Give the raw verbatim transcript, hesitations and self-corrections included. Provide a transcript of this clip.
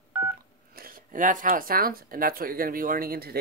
And that's how it sounds, and that's what you're gonna be learning in today's.